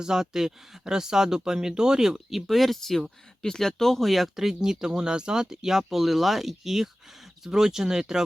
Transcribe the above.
Показати розсаду помідорів і перців після того, як 3 дні тому назад я полила їх збродженою травою.